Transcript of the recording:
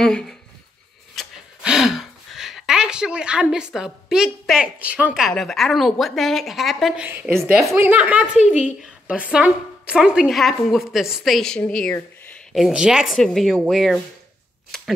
Actually, I missed a big fat chunk out of it. I don't know what the heck happened. It's definitely not my TV, but something happened with the station here in Jacksonville where